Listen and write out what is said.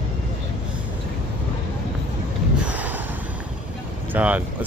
God,